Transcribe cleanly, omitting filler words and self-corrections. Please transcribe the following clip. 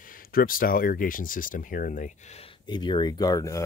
Drip style irrigation system here in the aviary garden.